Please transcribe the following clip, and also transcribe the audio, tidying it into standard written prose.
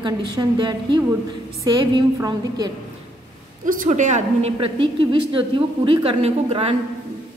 Condition that he would save him from the cat. उस छोटे आदमी ने प्रतीक की विश जो थी वो पूरी करने को ग्रांट।